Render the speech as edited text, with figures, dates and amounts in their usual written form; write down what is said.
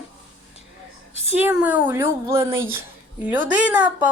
Всіми улюблений людина.